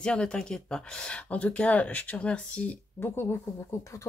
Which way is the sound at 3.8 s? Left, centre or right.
Left.